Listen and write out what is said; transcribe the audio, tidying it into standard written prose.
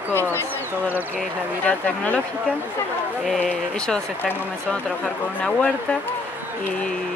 Todo lo que es la vida tecnológica. Ellos están comenzando a trabajar con una huerta y